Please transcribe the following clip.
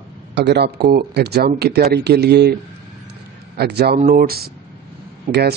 अगर आपको एग्ज़ाम की तैयारी के लिए exam notes, gas.